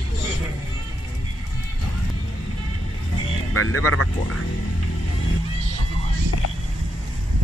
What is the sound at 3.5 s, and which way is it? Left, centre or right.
Speech, left.